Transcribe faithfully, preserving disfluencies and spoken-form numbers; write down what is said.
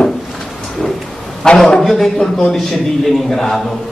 Allora, vi ho detto il codice di Leningrado.